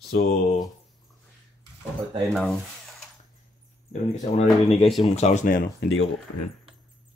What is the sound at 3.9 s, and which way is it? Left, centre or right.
Speech, left.